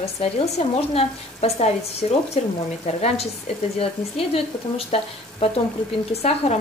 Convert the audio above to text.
Растворился, можно поставить в сироп термометр. Раньше это делать не следует, потому что потом крупинки сахара